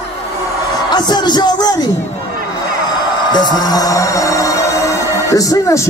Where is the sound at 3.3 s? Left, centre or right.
Left.